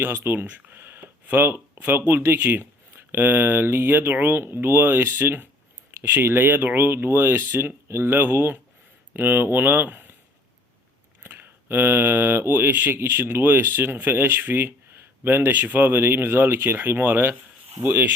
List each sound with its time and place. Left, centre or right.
0.0 s speech: right
0.4 s speech: right
0.8 s speech: right
11.2 s speech: right